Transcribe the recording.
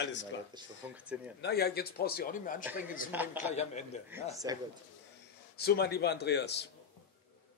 Alles klar. Wird das schon funktionieren. Naja, jetzt brauchst du dich auch nicht mehr anstrengen, jetzt sind wir nämlich gleich am Ende. Ja. Sehr gut. So, mein lieber Andreas.